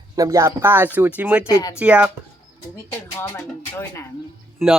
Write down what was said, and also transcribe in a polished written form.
น้ำยาป่าสูตรฝีมือเจ๊เจี๊ยบ บ่มีต้นหอมมันโรยหน้า เนาะ